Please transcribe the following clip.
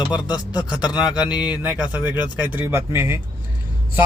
जबरदस्त, खतरनाक आणि नाही का असं वेगळंच काहीतरी बातमी आहे.